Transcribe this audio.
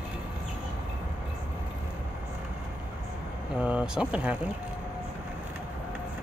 Something happened.